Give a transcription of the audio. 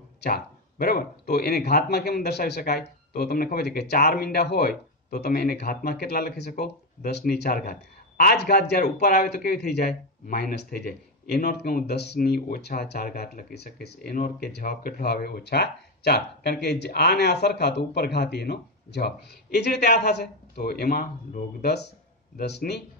4, બરાબર? તો એને ઘાતમાં કેમ દર્શાવી શકાય? તો તમને ખબર છે કે 4 મીંડા હોય તો તમે એને ઘાતમાં કેટલા લખી શકો? 10ની 4 ઘાત. આ જ ઘાત જ્યારે ઉપર આવે તો કેવી થઈ જાય? માઇનસ થઈ જાય. એનો અર્થ કે હું 10ની ઓછા 4 ઘાત લખી શકીશ. એનો અર્થ કે જવાબ કેટલો આવે? ઓછા 4, કારણ કે આ ને આ સરખા તો ઉપર ઘાત એનો જવાબ. એ જ રીતે આ થશે, તો એમાં લોગ 10, 10ની.